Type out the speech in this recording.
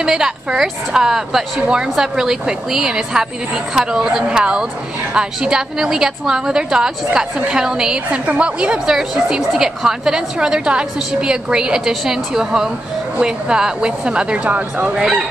Timid at first, but she warms up really quickly and is happy to be cuddled and held. She definitely gets along with her dog. She's got some kennel mates, and from what we've observed, she seems to get confidence from other dogs, so she'd be a great addition to a home with some other dogs already.